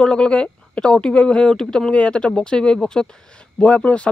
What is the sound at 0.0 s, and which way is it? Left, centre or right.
Speech, centre.